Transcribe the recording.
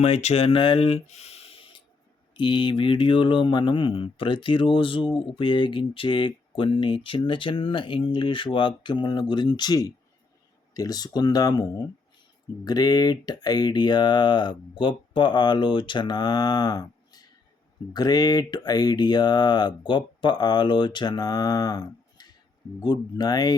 My channel. ఈ వీడియోలో మనం ప్రతిరోజు ఉపయోగించే కొన్ని చిన్న చిన్న ఇంగ్లీష్ వాక్యముల గురించి తెలుసుకుందాము. గ్రేట్ ఐడియా, గొప్ప ఆలోచన. గ్రేట్ ఐడియా, గొప్ప ఆలోచన. Good night.